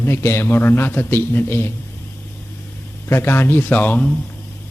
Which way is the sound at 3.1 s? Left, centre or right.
Left.